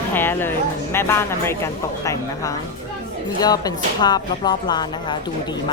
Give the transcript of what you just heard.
แท้เลยเหมือนแม่บ้านอเมริกันตกแต่งนะคะ นี่ก็เป็นสภาพรอบๆร้านนะคะ ดูดีมาก